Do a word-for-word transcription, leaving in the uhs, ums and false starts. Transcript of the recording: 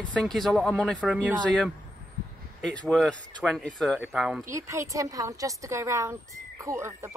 Think is a lot of money for a museum. No. It's worth twenty, thirty pounds. You pay ten pounds just to go round quarter of the